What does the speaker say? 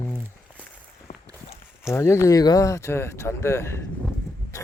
여기가 제 잔대.